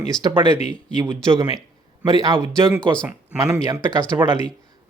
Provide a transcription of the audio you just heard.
ఇష్టపడేది ఈ ఉద్యోగమే. మరి ఆ ఉద్యోగం కోసం మనం ఎంత కష్టపడాలి?